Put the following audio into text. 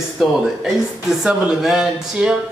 Stole it. I used to assemble the man chair.